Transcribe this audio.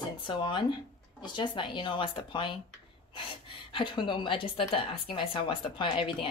And so on. It's just like, you know, what's the point? I don't know, I just started asking myself what's the point of everything.